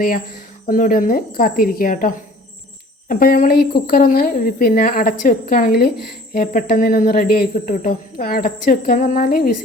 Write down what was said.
ചെയ്യുക, ഒന്നുകൂടി ഒന്ന് കാത്തിരിക്കുക കേട്ടോ. അപ്പോൾ നമ്മൾ ഈ കുക്കറൊന്ന് പിന്നെ അടച്ച് വെക്കുകയാണെങ്കിൽ പെട്ടെന്ന് തന്നെ ഒന്ന് റെഡിയായി കിട്ടും കേട്ടോ. അടച്ച് വെക്കുക എന്ന് പറഞ്ഞാൽ.